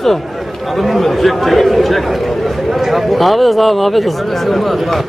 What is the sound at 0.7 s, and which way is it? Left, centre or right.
Speech, centre.